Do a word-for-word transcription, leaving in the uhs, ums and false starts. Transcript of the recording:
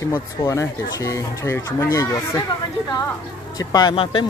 Một xua này thì chị chơi chúng mình nhớ vô xe chị bài mà bên.